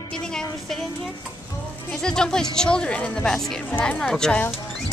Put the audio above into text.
Do you think I would fit in here? It says don't place children in the basket, but I'm not a child.